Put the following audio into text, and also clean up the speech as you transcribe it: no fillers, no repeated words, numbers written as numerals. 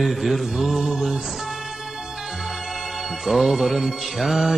Вернулась говором чай.